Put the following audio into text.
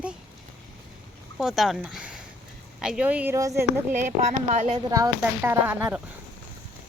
పోతా ఉన్నా. అయ్యో ఈరోజు ఎందుకు లే, పానం బాగాలేదు రావద్దంటారా అన్నారు.